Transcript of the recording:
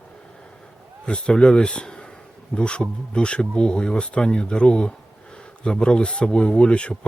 Представлялись душі Богу і в останню дорогу забрали з собою волю, що.